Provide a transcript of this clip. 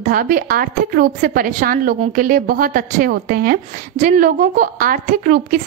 भी आर्थिक रूप से परेशान लोगों के लिए बहुत अच्छे होते हैं। जिन लोगों को आर्थिक रूप की।